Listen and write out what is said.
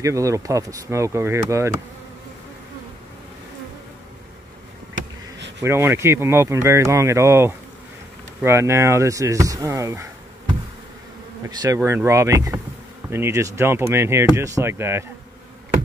Give a little puff of smoke over here, bud. We don't want to keep them open very long at all right now. This is, like I said, we're in robbing. Then you just dump them in here just like that.